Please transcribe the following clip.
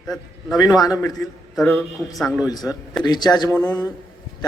तर नवीन वाहनं मिळतील तर खूप चांगलं होईल सर. रिचार्ज म्हणून.